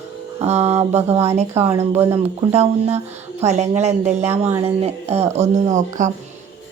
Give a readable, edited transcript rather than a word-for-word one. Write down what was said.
ഭഗവാനെ കാണുമ്പോൾ നമുക്കുണ്ടാവുന്ന ഫലങ്ങൾ എന്തെല്ലാമാണെന്ന് ഒന്ന് നോക്കാം.